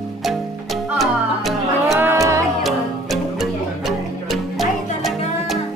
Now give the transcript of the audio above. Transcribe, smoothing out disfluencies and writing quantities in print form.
Ay, talaga.